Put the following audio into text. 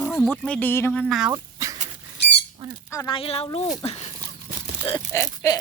ยมุดไม่ดีนะมันหนาว มันอะไรเราลูก